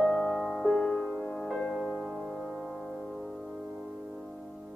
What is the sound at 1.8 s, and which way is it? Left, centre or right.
Music, centre.